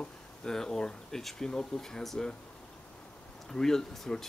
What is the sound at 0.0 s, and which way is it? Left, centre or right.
Speech, centre.